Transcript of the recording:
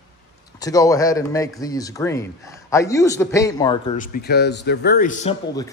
to go ahead and make these green. I use the paint markers because they're very simple to